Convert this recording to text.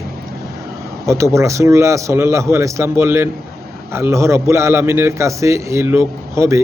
অতঃপর রাসূলুল্লাহ সাল্লাল্লাহু আলাইহি ইসলাম বললেন, আল্লাহ রব্বুল আলামিনের কাছে এই লোক হবে।